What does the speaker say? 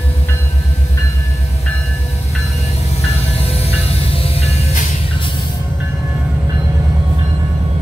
(no speech)